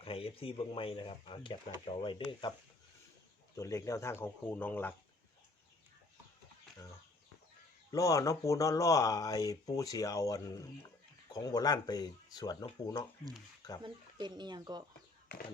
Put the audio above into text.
ให้ FC เบิ่งใหม่นะครับเอาแคปหน้าจอไว้เด้อครับ ตัวเลขแนวทางของปูน้องหลัก เอา ล่อเนาะปูเนาะล่อไอ้ปูเสียเอาอัน ของโบราณไปสวดเนาะปูเนาะ ครับ มันเป็นอีหยังก็